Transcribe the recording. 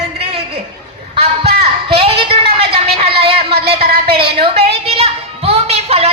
ಅಂದ್ರೆ ಹೇಗೆ? ಅಪ್ಪ, ಹೇಗಿದ್ರು ನಮ್ಮ ಜಮೀನ್ ಹಳ್ಳ ಮೊದ್ಲೇ ತರ ಬೆಳೆನೂ ಬೆಳೀತಿಲ್ಲ, ಭೂಮಿ ಫಲ.